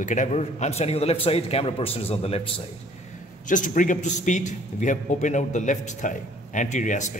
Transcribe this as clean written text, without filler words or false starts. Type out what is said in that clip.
The cadaver, I'm standing on the left side, camera person is on the left side. Just to bring up to speed, we have opened out the left thigh, anterior aspect.